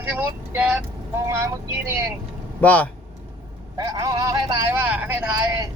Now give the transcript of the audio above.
พี่วุฒิแกโทรมาเมื่อกี้นี่เอง บ่ เอาให้ทายว่าให้ทาย